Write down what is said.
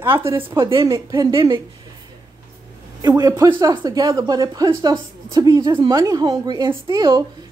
After this pandemic, it pushed us together, but it pushed us to be just money hungry and still.